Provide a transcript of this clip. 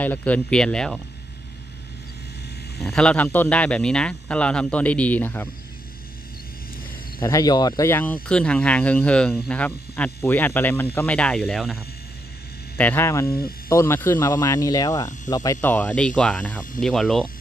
ละเกินเกวียนแล้ว ถ้าเราทำต้นได้แบบนี้นะถ้าเราทำต้นได้ดีนะครับ แต่ถ้าหยอดก็ยังขึ้นห่างๆเฮิงๆนะครับอัดปุ๋ยอัดอะไรมันก็ไม่ได้อยู่แล้วนะครับ แต่ถ้ามันต้นมาขึ้นมาประมาณนี้แล้วอ่ะเราไปต่อดีกว่านะครับดีกว่าโละ